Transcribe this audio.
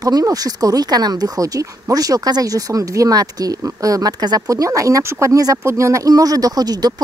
Pomimo wszystko rójka nam wychodzi, może się okazać, że są dwie matki, matka zapłodniona i na przykład niezapłodniona i może dochodzić do